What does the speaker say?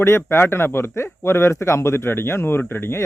கூடிய பேட்டர்னை பொறுத்து ஒரு வருஷத்துக்கு 50 ட்ரேடிங்க, 100 ட்ரேடிங்க,